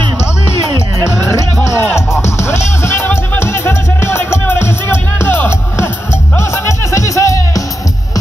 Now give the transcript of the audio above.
Mami, rico. Por ahí vamos a ver más y más en esta noche arriba de cumbia para que siga bailando. Vamos a ver, se dice.